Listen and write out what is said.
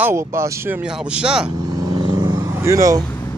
Ba'ashem Yahweh Shai. You know,